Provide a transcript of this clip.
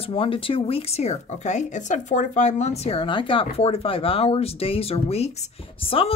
1 to 2 weeks here, okay? It said 4 to 5 months here, and I got 4 to 5 hours, days, or weeks. Some